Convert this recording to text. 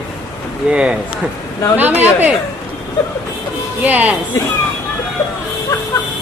Yes. Now यहाँ पे। Yes.